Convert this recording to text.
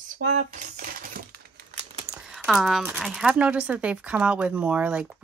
Swaps. I have noticed that they've come out with more like